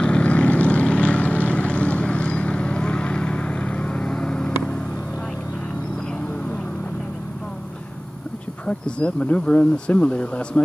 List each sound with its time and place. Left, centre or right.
0.0 s vehicle: left
8.6 s speech: left